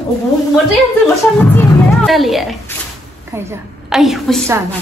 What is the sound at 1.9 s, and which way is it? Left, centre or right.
A woman's voice, centre.